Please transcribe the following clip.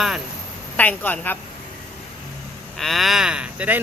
าน แต่งก่อนครับ จะได้